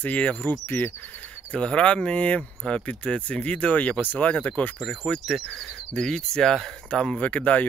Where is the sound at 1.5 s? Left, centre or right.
Centre.